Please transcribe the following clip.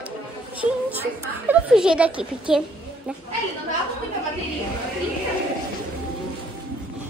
Gente, eu vou fugir daqui, porque, né? Ele não tava com muita bateria.